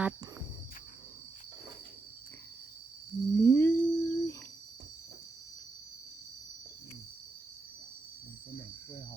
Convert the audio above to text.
ด มันก็เหมือนกล้วยหอ